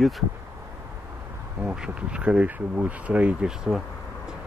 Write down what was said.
Потому что тут, скорее всего, будет строительство.